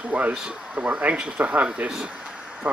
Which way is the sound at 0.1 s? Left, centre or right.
Right.